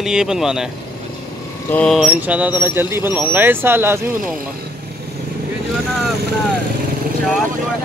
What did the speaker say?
लिए बनवाना है, तो इंशाअल्लाह ताला जल्दी बनवाऊंगा, इस साल लाजमी बनवाऊंगा। ये जो है ना अपना चार जो है।